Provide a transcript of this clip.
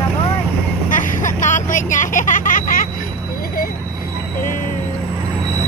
ដល់វិញហើយ។